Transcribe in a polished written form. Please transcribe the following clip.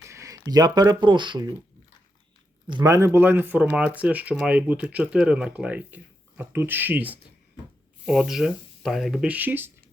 Я перепрошую. В мене була інформація, що має бути 4 наклейки, а тут 6. Отже, та якби 6.